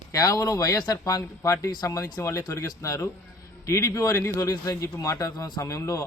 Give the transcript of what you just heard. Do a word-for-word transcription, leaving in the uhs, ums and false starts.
కేవలం వైఎస్ఆర్ పార్టీకి సంబంధించిన వాళ్ళే తొలగిస్తున్నారు, టీడీపీ వారు ఎందుకు తొలగిస్తున్నారని చెప్పి మాట్లాడుతున్న సమయంలో.